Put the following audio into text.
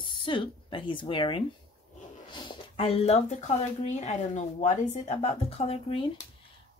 Suit that he's wearing. I love the color green. I don't know what is it about the color green.